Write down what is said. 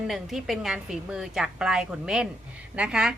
หนึ่งที่เป็นงานฝีมือจากปลายขนเม่นนะคะ